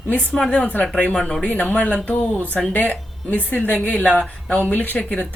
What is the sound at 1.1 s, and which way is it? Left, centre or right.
Speech, centre.